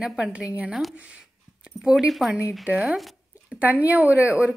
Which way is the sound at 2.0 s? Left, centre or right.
Centre.